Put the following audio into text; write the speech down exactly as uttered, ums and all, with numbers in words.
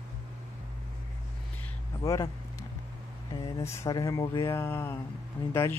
Agora é necessário remover a unidade.